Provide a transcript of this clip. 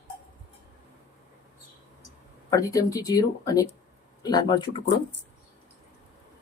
અડધી ચમચી જીરું અને લાલ મરચું ટુકડો.